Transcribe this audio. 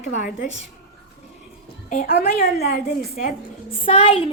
Vardır. Ana yönlerden ise sağ elimiz.